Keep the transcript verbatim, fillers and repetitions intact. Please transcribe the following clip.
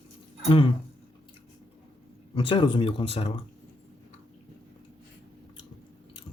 М. Це я розумію, консерва.